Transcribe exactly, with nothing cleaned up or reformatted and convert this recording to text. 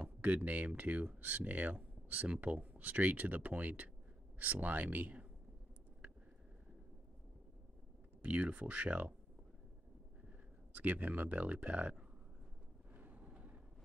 Good name too, Snail. Simple, straight to the point, slimy. Beautiful shell. Let's give him a belly pat.